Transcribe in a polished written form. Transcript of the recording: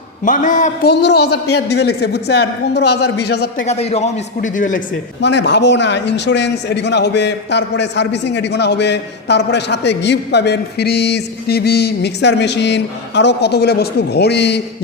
মানে 15,000 টাকা দিবে লাগছে, বুঝছেন? 15,000 20,000 টাকাতে এইরকম স্কুটি দিবে লাগছে। মানে ভাবো না, ইন্স্যুরেন্স এডিকোনা হবে, তারপরে সার্ভিসিং এডিকোনা হবে, তারপরে সাথে গিফট পাবেন, fridge, TV, mixer machine, আরও কতগুলো বস্তু, ঘড়ি।